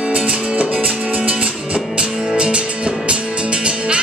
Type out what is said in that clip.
(no speech)